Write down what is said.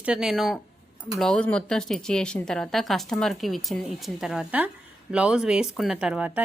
నేను బ్లౌజ్ మొత్తం స్టిచ్ చేసిన తర్వాత కస్టమర్కి ఇచ్చిన తర్వాత బ్లౌజ్ వేసుకున్న తర్వాత.